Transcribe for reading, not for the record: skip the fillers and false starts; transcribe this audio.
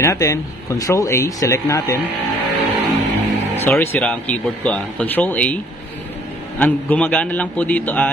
Natin, Control A, select natin. Sorry, sira ang keyboard ko ah. Control A. Ang gumagana lang po dito ay